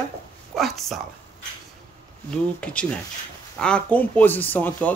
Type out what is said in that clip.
Quarto-sala do kitnet. A composição atual